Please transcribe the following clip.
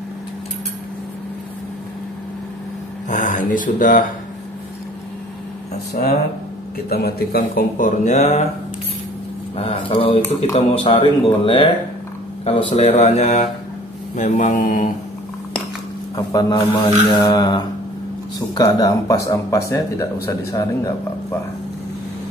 Nah, ini sudah masak, kita matikan kompornya. Nah, kalau itu kita mau saring boleh, kalau seleranya memang suka ada ampas-ampasnya, tidak usah disaring, nggak apa-apa.